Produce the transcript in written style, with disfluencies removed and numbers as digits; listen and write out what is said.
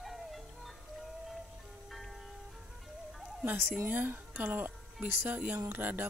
Nasinya kalau bisa yang rada